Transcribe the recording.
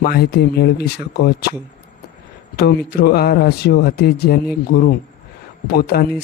માહિતી મેળવી શકો છો. તો મિત્રો, આ રાશિઓ હતી જેને ગુરુ પોતાની